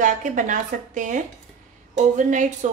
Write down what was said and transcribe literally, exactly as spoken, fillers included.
के बना सकते हैं। ओवरनाइट।